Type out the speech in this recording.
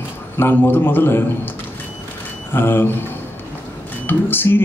நான் முதல்ல சீரியல்.